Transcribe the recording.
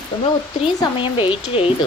നമ്മൾ ഒത്തിരി സമയം വെയിറ്റ് ചെയ്തു.